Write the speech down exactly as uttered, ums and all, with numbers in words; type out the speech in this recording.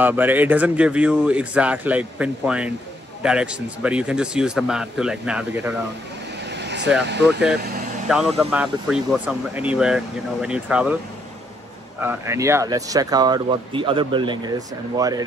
Uh, but it doesn't give you exact like pinpoint directions, but you can just use the map to like navigate around. So yeah, pro tip, download the map before you go somewhere anywhere, you know, when you travel. Uh, and yeah, let's check out what the other building is and what it